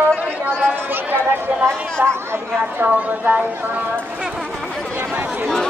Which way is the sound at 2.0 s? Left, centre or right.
Right.